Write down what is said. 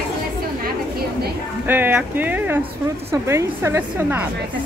Selecionada aqui, né? É, aqui as frutas são bem selecionadas.